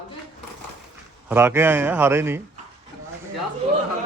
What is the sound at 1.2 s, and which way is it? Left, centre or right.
Speech, centre.